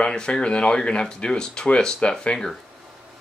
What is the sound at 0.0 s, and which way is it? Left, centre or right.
Speech, centre.